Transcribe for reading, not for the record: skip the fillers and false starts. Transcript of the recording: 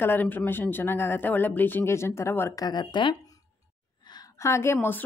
Colour ಇಂಪ್ರೂವ್ಮೇಷನ್ ಚೆನ್ನಾಗಾಗತ್ತೆ, ಒಳ್ಳೆ bleaching agent ಥರ ವರ್ಕ್ ಆಗುತ್ತೆ. ಹಾಗೆ ಮೊಸರು.